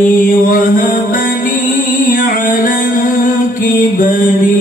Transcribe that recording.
وهب لي على الكبر.